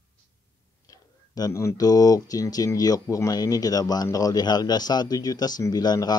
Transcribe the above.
Dan untuk cincin giok Burma ini kita bandrol di harga 1.900.000.